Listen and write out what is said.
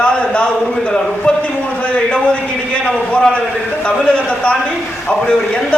இந்த உரிமை 33% இடஒதுக்கீடுக்கே நம்ம போராட வேண்டியிருக்கு. தமிழகத்தை தாண்டி அப்படி ஒரு எந்த